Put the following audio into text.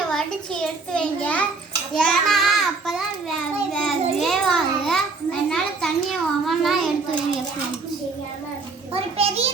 வடித்து எடுத்து வைங்க. ஏன்னா அப்பதான் வேவாது. அதனால தண்ணியை ஒவ்வொன்றா எடுத்து வைங்க ஃப்ரெண்ட்ஸ். ஒரு பெரிய.